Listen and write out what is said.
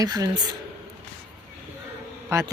Hi friends.